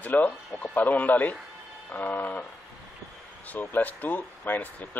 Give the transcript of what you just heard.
మధ్యలో ఒక పదం ఉండాలి. So +2 -3.